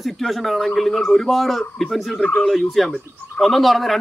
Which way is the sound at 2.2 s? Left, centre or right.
Centre.